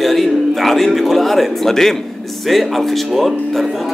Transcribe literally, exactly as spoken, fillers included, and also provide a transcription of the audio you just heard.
ערים וערים בכל הארץ. מדהים. זה על חשבון תרבות.